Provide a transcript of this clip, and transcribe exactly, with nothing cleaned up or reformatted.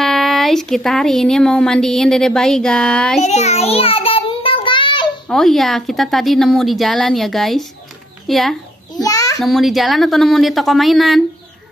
Guys, kita hari ini mau mandiin dede bayi, guys. Dede bayi ada nemu, guys. Oh iya, kita tadi nemu di jalan ya, guys. Iya. Iya. Nemu di jalan atau nemu di toko mainan?